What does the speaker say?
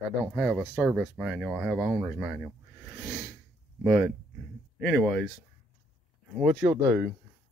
I don't have a service manual. I have an owner's manual. But anyways, what you'll do